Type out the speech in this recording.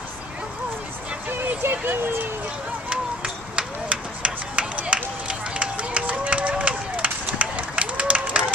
Hey, Jakey!